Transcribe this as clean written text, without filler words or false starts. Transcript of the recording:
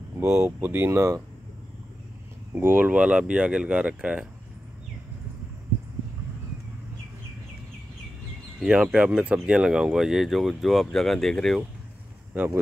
वो पुदीना गोल वाला भी आगे लगा रखा है। यहाँ पे अब मैं सब्जियाँ लगाऊंगा। ये जो आप जगह देख रहे हो, मैं आपको।